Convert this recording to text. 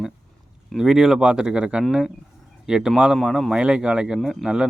இந்த வீடியோவில் பார்த்துட்டு இருக்கிற கன்று 8 மாதமான மயிலை காளை கன்று. நல்ல.